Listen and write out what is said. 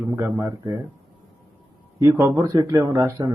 మారితే ఈ కొబ్బరి చెట్లు ఏమో రాష్ట్రాన్ని.